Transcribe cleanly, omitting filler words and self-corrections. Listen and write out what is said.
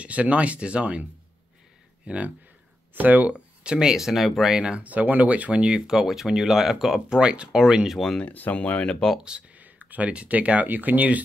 It's a nice design, you know. So to me, it's a no-brainer. So I wonder which one you've got, which one you like. I've got a bright orange one somewhere in a box, which I need to dig out. You can use